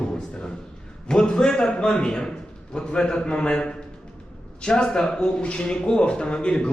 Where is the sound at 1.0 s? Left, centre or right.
Centre.